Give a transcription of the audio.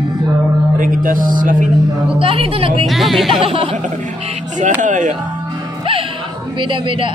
Regita Slavina. Bukan, itu negeri kita. Salah ya. Beda-beda.